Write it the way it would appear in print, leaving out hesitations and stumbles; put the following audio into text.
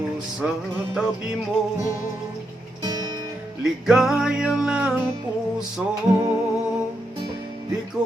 Sa tabi mo, ligaya ng puso, di ko.